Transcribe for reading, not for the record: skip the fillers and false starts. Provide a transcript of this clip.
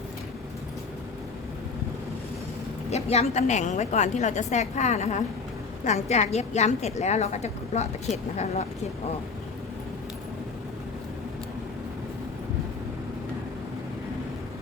เย็บย้ำตำแหน่งไว้ก่อนที่เราจะแทรกผ้านะคะ หลังจากเย็บย้ำเสร็จแล้วเราก็จะเลาะตะเข็บนะคะเลาะตะเข็บออก